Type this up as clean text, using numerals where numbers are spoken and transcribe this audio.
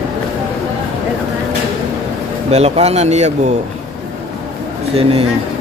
Belok kanan, iya Bu. Sini.